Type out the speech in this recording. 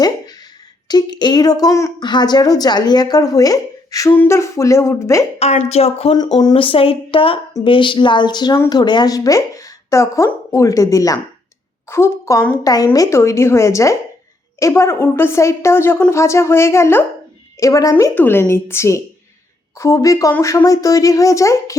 ঠিক এই রকম হাজারো জালি আকার হয়ে সুন্দর ফুলে উঠবে। আর যখন অন্য সাইডটা বেশ লালচে রং ধরে আসবে তখন উল্টে দিলাম। খুব কম টাইমে তৈরি হয়ে যায়। এবার উল্টো সাইডটাও যখন ভাজা হয়ে গেল, এবার আমি তুলে নিচ্ছি। খুবই কম সময় তৈরি হয়ে যায়।